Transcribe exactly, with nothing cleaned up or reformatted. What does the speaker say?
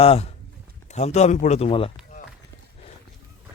हा, थांबतो आम्ही पुढं तुम्हाला.